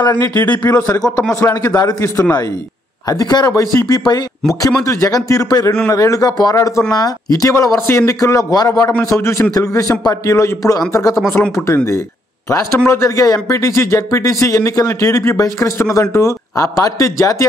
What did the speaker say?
టీడీపీలో సరికొత్త ముసలానికి దారితీస్తున్నాయి. అధికార వైసీపీపై ముఖ్యమంత్రి జగన్ తీరుపై 2.5 ఏళ్లుగా పోరాడుతున్న ఇటీవల వరుస ఎన్నికల్లో ఘోర ఓటమిని చవిచూసిన తెలుగుదేశం పార్టీలో ఇప్పుడు అంతర్గత ముసలం పుట్టింది. రాష్ట్రంలో జరిగే ఎంపీటీసీ, జడ్పీటీసీ ఎన్నికలను టీడీపీ బహిష్కరిస్తున్నదంటూ ఆ పార్టీ జాతీయ